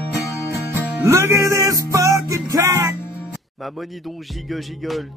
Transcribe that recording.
Look at this fucking cat! Ma moni don gigue gigole.